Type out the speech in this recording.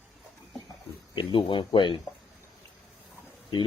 เป็นลูกมันกล้วยนี่